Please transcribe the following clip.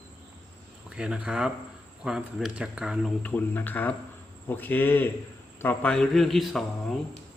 โอเคนะครับ ความสำเร็จจากการลงทุนนะครับ โอเค ต่อไปเรื่องที่ 2